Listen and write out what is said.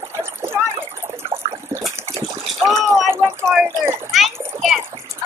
Let's try it. Oh, I went farther. I'm scared.